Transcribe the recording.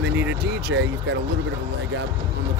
They need a DJ, you've got a little bit of a leg up on the